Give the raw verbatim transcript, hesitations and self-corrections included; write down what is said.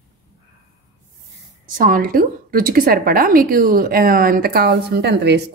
Salt రుచికి సరిపడా, మీకు ఎంత కావాల్సి ఉంటే అంత వేసుకో.